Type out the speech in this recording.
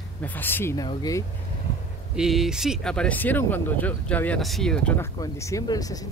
Me fascina, ¿ok? Y sí, aparecieron cuando yo ya había nacido. Yo nazco en diciembre del